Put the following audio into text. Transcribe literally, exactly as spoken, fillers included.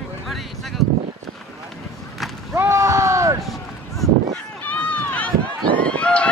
Ready, second. Rush!